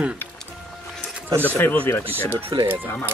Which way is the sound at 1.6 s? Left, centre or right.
Left.